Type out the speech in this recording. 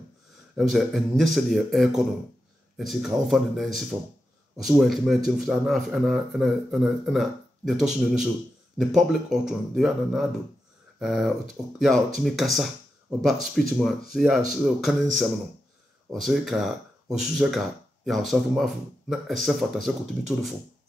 Sɛ ɛnyɛ sɛdeɛ ɛrekɔ no, nti ka ɔmfa ne nan si fam. Ɔsɛ wɔntumi anti no ana afei ɛna deɛ ɛtɔ so mmienu so, ne public utterance deɛ Nana Addo yɛ a ɔtumi kasa ɔba speech mu a sɛ yɛ a sɛ ɔka ne nsɛm no, ɔsɛ ka ɔsu sɛ ka yɛ Osafo Maafo na ɛsɛ fata sɛ kɔtumi to no fo.